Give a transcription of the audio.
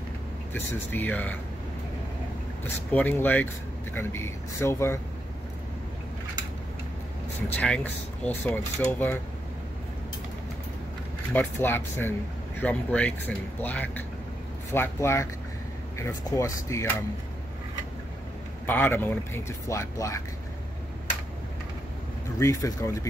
This is the supporting legs. They're going to be silver. Some tanks also in silver. Mud flaps and drum brakes in black, flat black, and of course the bottom I want to paint it flat black. The reef is going to be